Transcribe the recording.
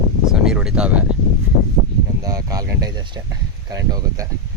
So ನೀರು ಹೊಡಿತಾವೆ. ಇನ್ನೊಂದು ಕಾಲು ಗಂಟೆ ಇದೆ ಅಷ್ಟೇ, ಕರೆಂಟ್ ಹೋಗುತ್ತೆ.